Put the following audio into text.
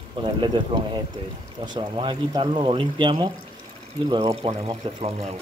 Ponerle teflón es este. Entonces vamos a quitarlo, lo limpiamos y luego ponemos teflón nuevo.